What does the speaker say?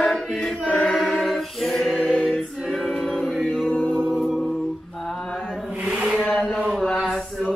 Happy birthday to you. Manuia lou aso.